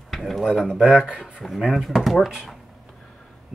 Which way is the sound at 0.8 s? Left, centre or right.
Right.